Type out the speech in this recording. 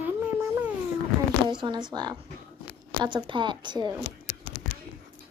And here's one as well. That's a pet too.